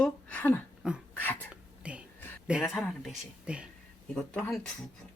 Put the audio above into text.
하나 가득. 네. 내가 사랑하는 매실. 네. 이것도 한 두 분.